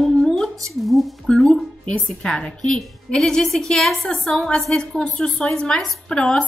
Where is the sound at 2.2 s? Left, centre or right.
Centre.